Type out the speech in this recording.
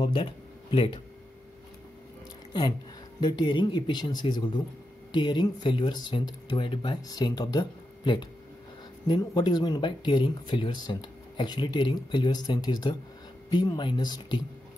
Of that plate. And the tearing efficiency is equal to tearing failure strength divided by strength of the plate. Then what is meant by tearing failure strength? Actually, tearing failure strength is the P minus T.